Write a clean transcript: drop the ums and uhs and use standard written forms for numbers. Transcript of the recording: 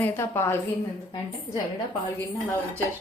అయితే ఆ పాలు గిన్నె, ఎందుకంటే జల్లెడ పాలు గిన్నె అలా వచ్చేసి.